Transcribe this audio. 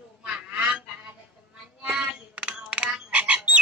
Rumah nggak ada temannya, di rumah orang nggak ada orang.